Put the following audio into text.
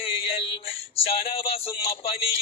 ഷാനവാസും അപ്പനി.